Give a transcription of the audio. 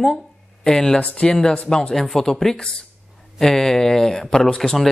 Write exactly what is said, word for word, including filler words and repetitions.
En las tiendas, vamos, en Fotoprix, eh, para los que son de